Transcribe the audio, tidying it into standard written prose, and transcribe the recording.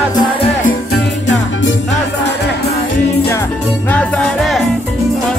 Nazarezinha, Nazaré rainha, Nazaré.